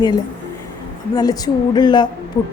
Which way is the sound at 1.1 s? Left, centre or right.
Centre.